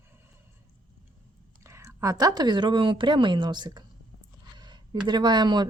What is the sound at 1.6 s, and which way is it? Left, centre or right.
Speech, centre.